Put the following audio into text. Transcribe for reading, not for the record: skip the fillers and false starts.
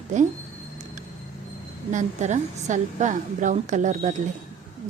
ನಂತರ ಸ್ವಲ್ಪ brown colour ಬರಲಿ.